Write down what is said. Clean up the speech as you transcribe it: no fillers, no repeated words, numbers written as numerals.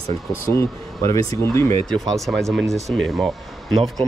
De consumo. Bora ver segundo o Inmetro. Eu falo se é mais ou menos isso mesmo, ó. 9 km.